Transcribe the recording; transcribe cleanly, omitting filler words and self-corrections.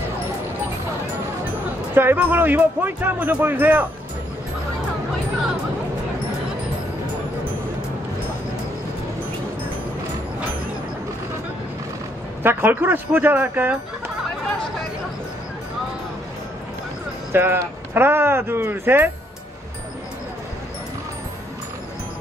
자, 이번 그럼 이번 포인트 한번 좀 보여주세요. 자, 걸 크러쉬 포즈 하나 할까요? 자, 하나, 둘, 셋.